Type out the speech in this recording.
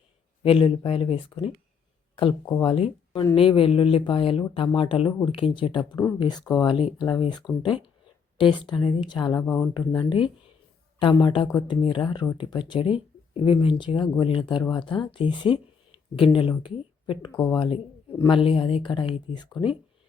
వెల్లుల్లిపాయలు వేసుకొని కలుపుకోవాలి. కొన్ని వెల్లుల్లిపాయలు టమాటాలు ఉడికించేటప్పుడు వేసుకోవాలి. అలా వేసుకుంటే టేస్ట్ అనేది చాలా బాగుంటుందండి. టమాటా కొత్తిమీర రోటి పచ్చడి ఇవి మంచిగా గోలిన తర్వాత తీసి గిన్నెలోకి పెట్టుకోవాలి. మళ్ళీ అదే కడాయి తీసుకొని.